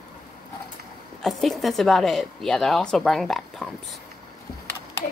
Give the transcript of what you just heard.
I think that's about it. Yeah, they're also bringing back pumps.